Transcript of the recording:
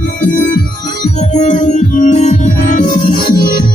(no speech)